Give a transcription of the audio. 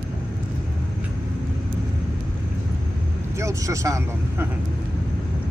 Joodse saan dan.